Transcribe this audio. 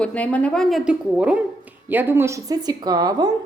От найменування декору. Я думаю, що це цікаво.